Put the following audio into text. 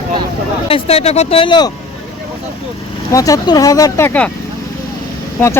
এটা কত হইলো? 75,000 টাকা।